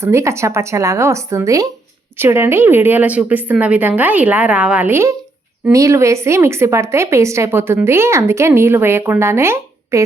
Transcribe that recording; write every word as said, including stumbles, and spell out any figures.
కచ్చాపచ్చలాగా వస్తుంది. చూడండి, వీడియోలో చూపిస్తున్న విధంగా ఇలా రావాలి. నీళ్ళు వేసి మిక్సీ పడితే పేస్ట్ అయిపోతుంది. అందుకే నీళ్ళు వేయకుండానే.